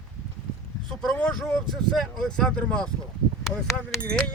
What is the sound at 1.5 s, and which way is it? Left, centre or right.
Speech, centre.